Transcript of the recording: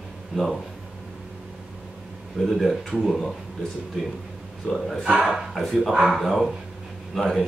Now, whether there are two or not, that's the thing. So I feel up and down. Now I can.